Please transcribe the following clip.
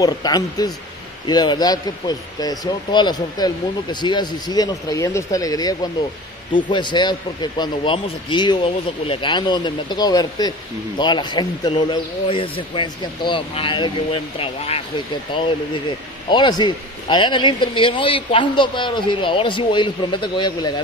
Importantes. Y la verdad que pues te deseo toda la suerte del mundo, que sigas y síguenos trayendo esta alegría cuando tú jueceas, porque cuando vamos aquí o vamos a Culiacán, donde me ha tocado verte, toda la gente luego, oye, ese juez que a toda madre, qué buen trabajo y que todo. Y les dije, ahora sí, allá en el Inter me dijeron, oye, ¿cuándo, Pedro? Sí, ahora sí voy, les prometo que voy a Culiacán.